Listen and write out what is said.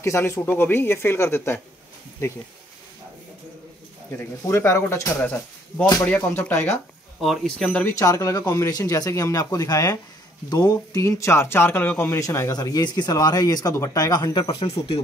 किसानी सूटों को भी ये फेल कर देता है। देखिए ये देखिए पूरे पैरों को टच कर रहा है सर, बहुत बढ़िया कॉन्सेप्ट आएगा। और इसके अंदर भी 4 कलर का कॉम्बिनेशन जैसे कि हमने आपको दिखाया है, 2 3 4, 4 कलर का कॉम्बिनेशन आएगा सर। ये इसकी सलवार है, ये इसका दुपट्टा आएगा, 100% सूती।